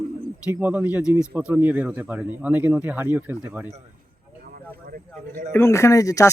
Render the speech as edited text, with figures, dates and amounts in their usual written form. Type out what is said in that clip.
ঠিকমতো নিজের জিনিসপত্র নিয়ে বেরোতে পারেনি, অনেকে নথি হারিয়ে ফেলতে পারে। এবং এখানে যে চাষ।